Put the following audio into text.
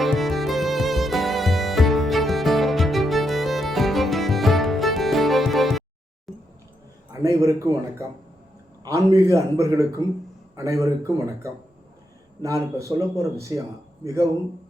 அனைவருக்கும் வணக்கம். ஆன்மீக அன்பர்களுக்கும் அனைவருக்கும் வணக்கம். நான் இப்போ சொல்ல போகிற விஷயம் மிகவும்